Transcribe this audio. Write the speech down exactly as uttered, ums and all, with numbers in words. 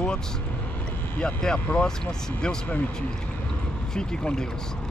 Todos e até a próxima, se Deus permitir. Fique com Deus.